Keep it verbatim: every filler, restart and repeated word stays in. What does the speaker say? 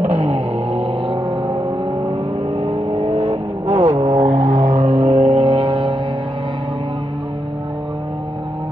(no speech)